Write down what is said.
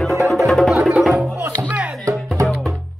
Yo.